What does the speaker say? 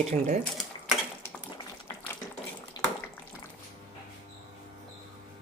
ഉണ്ട്.